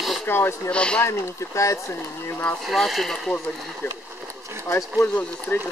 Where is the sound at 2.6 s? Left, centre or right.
Centre.